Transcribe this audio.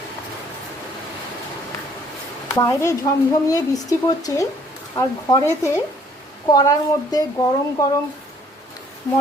বাইরে ঝমঝমিয়ে বৃষ্টি পড়ছে, আর ঘরেতে কড়ার মধ্যে গরম গরম।